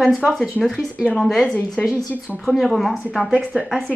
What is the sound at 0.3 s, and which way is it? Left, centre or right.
A woman's voice, centre.